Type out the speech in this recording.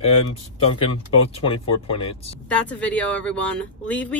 And Duncan, both 24.8s. That's a video, everyone. Leave me